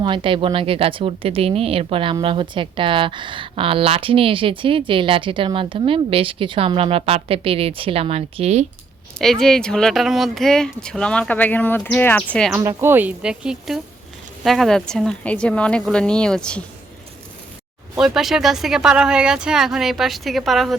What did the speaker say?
হয়, তাই বোনাকে গাছে উঠতে দিইনি। এরপরে আমরা হচ্ছে একটা লাঠি নিয়ে এসেছি, যে লাঠিটার মাধ্যমে বেশ কিছু আমরা আমরা পারতে পেরেছিলাম আর কি। এই যে এই ঝোলাটার মধ্যে, ঝোলা মার্কা ব্যাগের মধ্যে আছে, আমরা কই দেখি একটু, দেখা যাচ্ছে না। এই যে আমি অনেকগুলো নিয়েওছি। ওই পাশের গাছ থেকে পাড়া হয়ে গেছে, এখন এই পাশ থেকে পাড়া হচ্ছে।